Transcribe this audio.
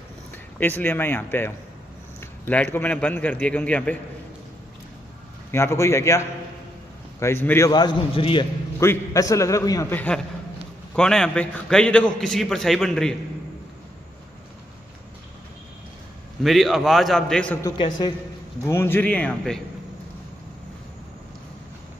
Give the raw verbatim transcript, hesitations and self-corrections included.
इसलिए मैं यहाँ पे आया हूँ। लाइट को मैंने बंद कर दिया क्योंकि यहाँ पे यहाँ पे कोई है क्या? गाइस मेरी आवाज़ गूंज रही है, कोई ऐसा लग रहा है कोई यहाँ पे है। कौन है यहाँ पे? गाइस ये देखो किसी की परछाई बन रही है। मेरी आवाज़ आप देख सकते हो कैसे गूंज रही है यहाँ पे।